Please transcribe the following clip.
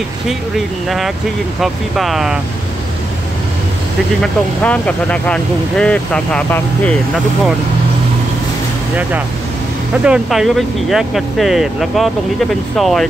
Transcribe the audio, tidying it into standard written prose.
คิรินนะฮะคิรินคอฟฟี่บาร์ จริงๆมันตรงข้ามกับธนาคารกรุงเทพสาขาบางเขนนะทุกคน เนี่ยจ้ะ ถ้าเดินไปก็เป็นสี่แยกเกษตร แล้วก็ตรงนี้จะเป็นซอย